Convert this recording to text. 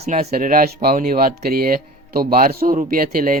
ના સરેરાશ ભાવની વાત કરીએ તો 1200 રૂપિયાથી લઈને.